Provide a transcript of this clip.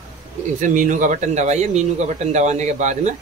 इसे मीनू का बटन दबाइए। मीनू का बटन दबाने के बाद में।